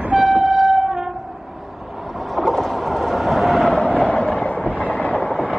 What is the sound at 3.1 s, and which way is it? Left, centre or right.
Vehicle, centre.